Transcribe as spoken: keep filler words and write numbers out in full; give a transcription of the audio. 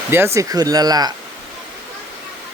เดี๋ยวสิขึ้นแล้วล่ะ